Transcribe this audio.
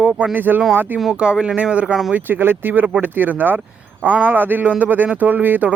ஓ பன்னீர்செல்வம் அதிமுகவில் இணைவதற்கான முயற்சிகளை தீவிரப்படுத்தியிருந்தார். ஆனால் அதில் வந்து பார்த்திங்கன்னா தோல்வியை.